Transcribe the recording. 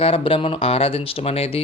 బ్రహ్మను ఆరాధించడం అనేది.